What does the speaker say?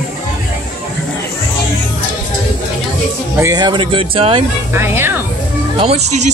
Are you having a good time? I am. How much did you